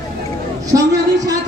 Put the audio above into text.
সংগ্রামী সাথী।